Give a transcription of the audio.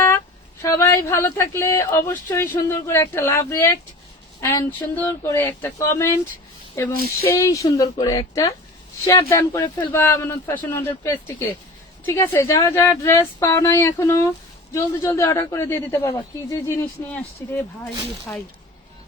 সবাই ভালো থাকলে অবশ্যই সুন্দর করে একটা love react and সুন্দর করে একটা কমেন্ট এবং সেই সুন্দর করে একটা শেয়ার দান করে ফেলবা আমানত ফ্যাশন ওয়ার্ল্ডের পেজটিকে, ঠিক আছে? যারা যারা ড্রেস পাও নাই এখনো, জলদি জলদি অর্ডার করে দিয়ে দিতে পারবা। কি যে জিনিস নিয়ে আসছি রে ভাই রে ভাই।